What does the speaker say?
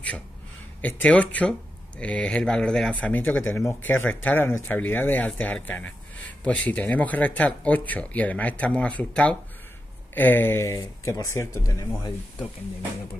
Este 8 es el valor de lanzamiento que tenemos que restar a nuestra habilidad de artes arcanas. Pues si tenemos que restar 8 y además estamos asustados, que por cierto tenemos el token de miedo por